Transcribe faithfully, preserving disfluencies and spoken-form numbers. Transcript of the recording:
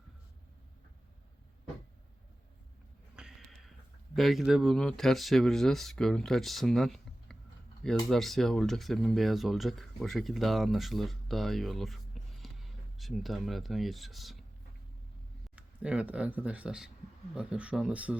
Belki de bunu ters çevireceğiz görüntü açısından. Yazılar siyah olacak, zemin beyaz olacak. O şekilde daha anlaşılır, daha iyi olur. Şimdi tamiratına geçeceğiz. Evet arkadaşlar, bakın şu anda sız